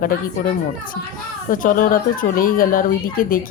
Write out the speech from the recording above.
ডাকাডাকি করে মরছি। তো চলো, ওরা তো চলেই গেল। আর ওইদিকে দেখি।